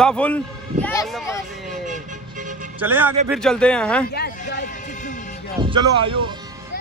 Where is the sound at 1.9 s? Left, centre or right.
Right.